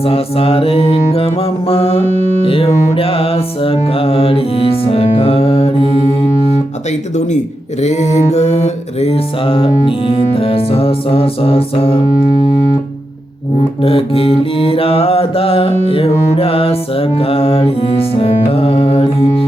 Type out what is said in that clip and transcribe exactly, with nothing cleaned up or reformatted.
सा सा रे ग म म एवढ्या सकाळी सकाळी. आता इथे दोन्ही रे ग रे सा नी ध सा सा सा सा. कुठ गेली राधा एवढ्या सकाळी सकाळी.